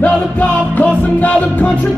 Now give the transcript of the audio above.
Another golf course, another country.